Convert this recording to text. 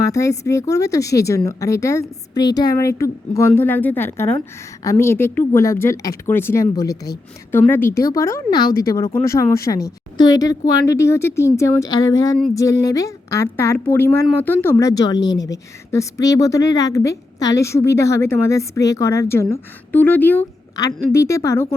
মাথায় স্প্রে করবে তো সেই জন্য। আর এটা স্প্রেটা আমার একটু গন্ধ লাগছে, তার কারণ আমি এতে একটু গোলাপ জল অ্যাড করেছিলাম বলে তাই। তোমরা দিতেও পারো, নাও দিতে পারো, কোনো সমস্যা নেই। তো এটার কোয়ান্টিটি হচ্ছে 3 চামচ aloe vera gel নেবে, আর তার পরিমাণ মতন তোমরা জল নিয়ে নেবে। তো স্প্রে বোতলে রাখবে, তাহলে সুবিধা হবে তোমাদের স্প্রে করার জন্য। তুলো দিয়েও আর দিতে পারো।